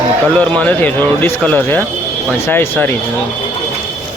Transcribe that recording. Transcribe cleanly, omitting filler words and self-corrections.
કલરમાં નથી, થોડું ડિસકલર છે, પણ સાઈઝ સારી છે.